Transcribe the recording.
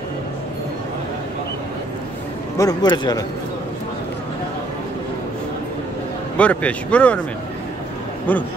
برو، برو زیارت. برو پیش، برو آرمین. برو.